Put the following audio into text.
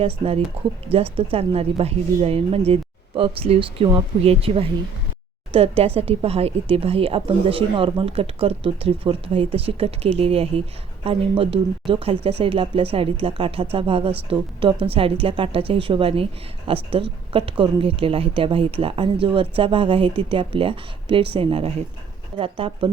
असणारी खूप जास्त चालणारी बाही डिझाईन म्हणजे पफ स्लीव्स किंवा फुग्याची बाही. तर त्यासाठी पहा, इथे बाही आपण जशी नॉर्मल कट करतो 3/4 बाही तशी कट केलेली आहे आणि मधून जो खालच्या साईडला आपल्या साडीतला काठाचा भाग असतो तो आपण साडीतल्या काठाच्या हिशोबाने अस्तर कट करून घेतलेला आहे त्या बाहीतला आणि जो वरचा भाग आहे तिथे आपल्या प्लेट्स येणार आहेत. तर आता आपण